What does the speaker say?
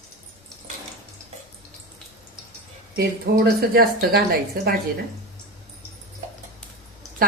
तेल थोडंसं जास्त घालायचं भाजीला.